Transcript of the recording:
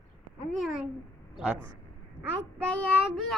At. At.